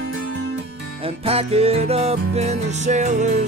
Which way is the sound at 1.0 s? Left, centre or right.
Centre.